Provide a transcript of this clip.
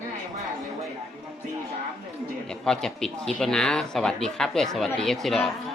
เดี๋ยวพ่อจะปิดคลิปแล้วนะ สวัสดีครับด้วยสวัสดี FC เรา